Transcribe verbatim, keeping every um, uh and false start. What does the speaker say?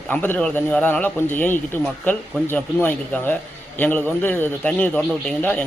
ஐம்பத்தி ரெண்டு தண்ணி வராதனால கொஞ்சம் ஏங்கிக்கிட்டு மக்கள் கொஞ்சம் பின்வாங்கியிருக்காங்க. எங்களுக்கு வந்து இந்த தண்ணியை திறந்து விட்டீங்கன்னா.